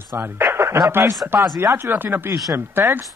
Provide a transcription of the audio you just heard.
Stvari. Pazi, ja ću da ti napišem tekst.